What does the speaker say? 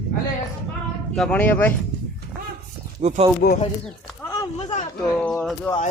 કા ભણીએ ભાઈ, ગુફા ઉભો હારી છે. તો જો.